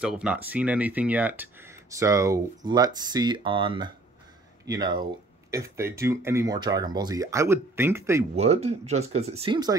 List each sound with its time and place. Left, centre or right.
0.0 s speech: centre
8.4 s speech: right